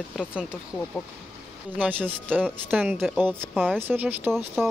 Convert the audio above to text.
5% хлопок. Значит, стенды Old Spice уже что осталось.